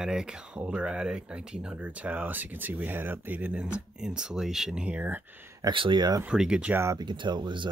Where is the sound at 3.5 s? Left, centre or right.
Right.